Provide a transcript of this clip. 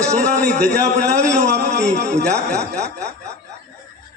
સોનાની ધજા બનાવી હું આપની પૂજા કરીશ.